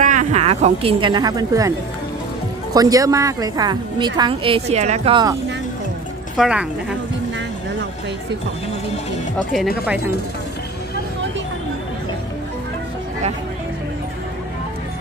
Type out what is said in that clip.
ล่าหาของกินกันนะคะเพื่อนๆ คนเยอะมากเลยค่ะ มีทั้งเอเชียและก็ ที่นั่งก่อน ฝรั่งนะคะ มาวินนั่งแล้วเราไปซื้อของให้มาวินกิน โอเคนั่นก็ไปทาง ไป